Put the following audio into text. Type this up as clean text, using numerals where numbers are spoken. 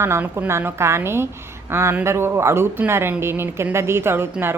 అని అనుకున్నాను. కానీ అందరూ అడుగుతున్నారండి, నేను కింద దిగితే అడుగుతున్నారు.